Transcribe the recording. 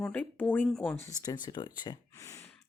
পুরোটাই pouring consistency রয়েছে।